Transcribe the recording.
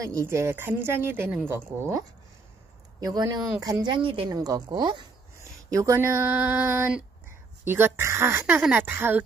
이제 간장이 되는 거고, 요거는 간장이 되는 거고, 요거는 이거 다 하나하나 다.